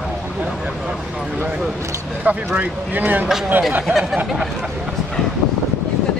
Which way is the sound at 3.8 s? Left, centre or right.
Centre.